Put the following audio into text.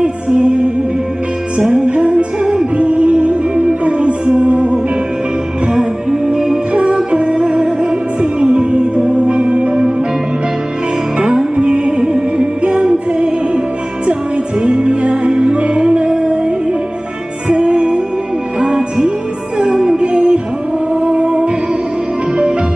前，常向窗邊低訴，恨他不知道。但願今夕在情人夢裏，寫下此心記號。